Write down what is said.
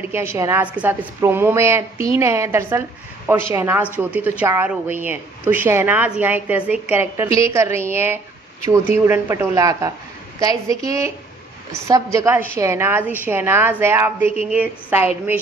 लड़कियां शहनाज के साथ इस प्रोमो में हैं, 3 हैं दरअसल, और शहनाज चौथी, तो 4 हो गई हैं। तो शहनाज यहाँ एक तरह से एक कैरेक्टर प्ले कर रही हैं चौथी उड़न पटोला का। गाइस देखिए सब जगह शहनाज ही शहनाज है। आप देखेंगे साइड में।